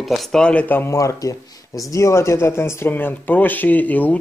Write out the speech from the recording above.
Стали там марки. Сделать этот инструмент проще и лучше.